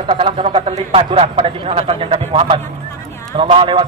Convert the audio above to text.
Salam semoga terlimpah curah kepada junjungan alam Kanjeng Nabi Muhammad Sallallahu Alaihi.